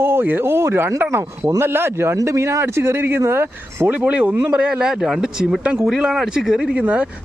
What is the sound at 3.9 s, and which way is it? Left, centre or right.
Speech, centre.